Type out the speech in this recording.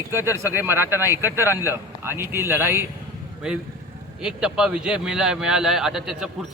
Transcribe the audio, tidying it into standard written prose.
एकत्र सगळे मराठ्यांना एकत्र आणलं आणि ती लढाई म्हणजे एक टप्पा विजय मिळाला आहे. आता त्याचं पुढचं.